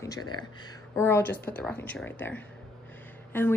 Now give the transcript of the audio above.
Chair there, or I'll just put the rocking chair right there. And we